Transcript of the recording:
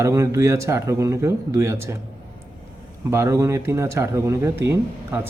12 গুণিত 2 আছে, 18 গুণিত 2 আছে, 12 গুণিত 3 আছে, 18 গুণিত 3 আছে।